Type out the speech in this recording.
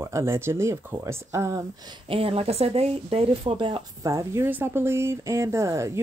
Allegedly, of course. And like I said, they dated for about 5 years, I believe. And, you